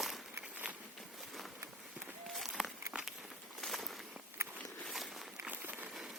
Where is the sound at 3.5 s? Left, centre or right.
Centre.